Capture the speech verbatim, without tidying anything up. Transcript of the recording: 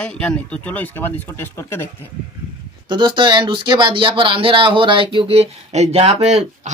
है या नहीं। तो चलो इसके बाद इसको टेस्ट करके देखते हैं। तो दोस्तों एंड उसके बाद यहाँ पर अंधेरा हो रहा है क्योंकि जहाँ पे।